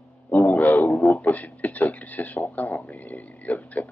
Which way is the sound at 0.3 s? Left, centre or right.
Left.